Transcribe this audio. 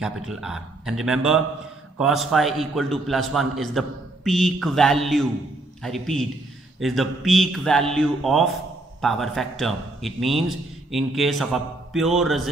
Capital R. And remember, cos phi equal to plus 1 is the peak value. I repeat, is the peak value of power factor. It means in case of a pure